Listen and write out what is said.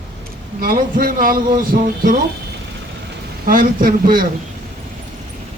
44వ సంవత్సరం ఆయన చనిపోయారు.